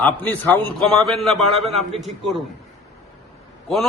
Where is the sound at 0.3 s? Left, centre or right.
Centre.